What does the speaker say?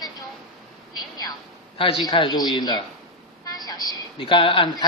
分钟0秒。它已经开始录音了。 8小时。你刚才按。